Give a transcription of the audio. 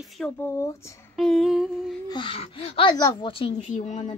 If you're bored. I love watching if you want to.